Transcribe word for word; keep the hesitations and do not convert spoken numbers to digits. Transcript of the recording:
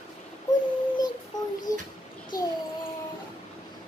കുഞ്ഞിക്കുഴിക്ക്.